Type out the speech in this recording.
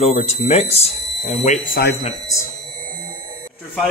Over to mix and wait 5 minutes. After 5